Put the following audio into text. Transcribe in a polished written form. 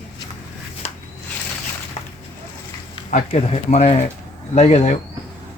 আটকে থাকে, মানে লাগে যায়।